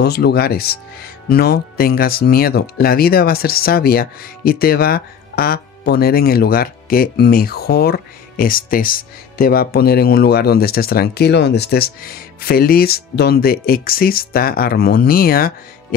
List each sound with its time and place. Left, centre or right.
0.0 s speech: left